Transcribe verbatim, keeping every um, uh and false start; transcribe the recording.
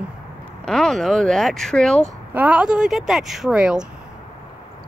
I don't know that trail. How do I get that trail?